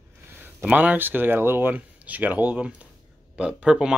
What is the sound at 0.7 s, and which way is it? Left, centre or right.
Speech, right.